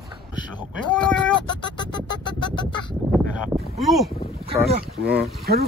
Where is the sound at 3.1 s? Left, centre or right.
Centre.